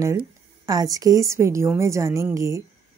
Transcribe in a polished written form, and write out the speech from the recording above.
आज के इस वीडियो में जानेंगे।